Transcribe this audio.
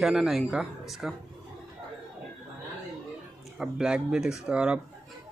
ना इनका इसका आप ब्लैक भी देख सकते हो और आप।